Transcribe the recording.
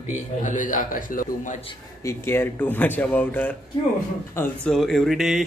Always Akash love too much. He care too much about her. Also every day.